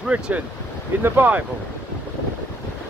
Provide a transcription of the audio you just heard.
Written in the Bible.